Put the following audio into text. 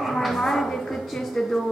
Mai mare decât 520.